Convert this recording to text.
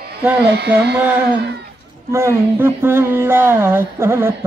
கலக்கமா மண்டு புள்ளா.